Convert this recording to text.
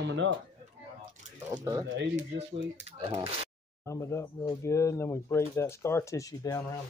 Coming up. Okay. In the 80s this week. Uh-huh. Numb it up real good, and then we break that scar tissue down around.